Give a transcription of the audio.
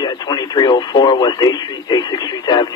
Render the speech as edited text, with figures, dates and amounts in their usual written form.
At 2304 West 8th Street, 86th Street Avenue.